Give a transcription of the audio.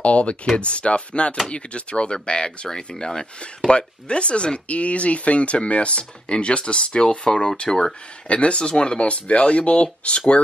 All the kids' stuff. Not that you could just throw their bags or anything down there. But this is an easy thing to miss in just a still photo tour. And this is one of the most valuable square